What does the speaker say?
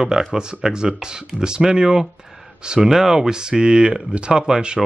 Go back, let's exit this menu. So now we see the top line show.